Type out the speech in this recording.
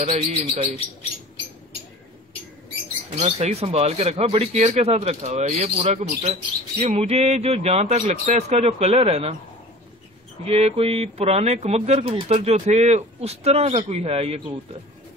है ये इनका, ये इन्होंने सही संभाल के रखा हुआ, बड़ी केयर के साथ रखा हुआ है ये पूरा कबूतर। ये मुझे जो जहाँ तक लगता है इसका जो कलर है ना, ये कोई पुराने कमगर कबूतर जो थे उस तरह का कोई है ये कबूतर।